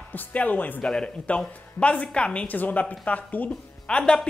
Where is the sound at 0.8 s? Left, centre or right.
Centre.